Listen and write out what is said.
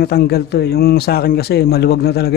Natanggal to eh. Yung sa akin kasi maluwag na talaga.